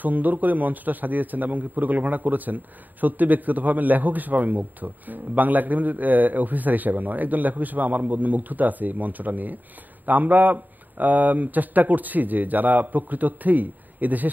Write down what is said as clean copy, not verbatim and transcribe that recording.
সুন্দর করে মঞ্চটা সাজিয়েছেন এবং পরিকল্পনা করেছেন, সত্যি ব্যক্তিগতভাবে লেখক হিসেবে আমি মুগ্ধ। বাংলা একাডেমির অফিসার হিসেবে নয়, একজন লেখক হিসেবে আমার মধ্যে মুগ্ধতা আছে এই মঞ্চটা নিয়ে। তা আমরা চেষ্টা করছি যে যারা প্রকৃত অর্থেই এদেশের